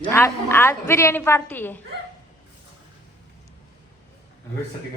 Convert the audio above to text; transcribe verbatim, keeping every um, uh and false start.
आज आज बिर्याणी पार्टी आहे. व्हेजसाठी.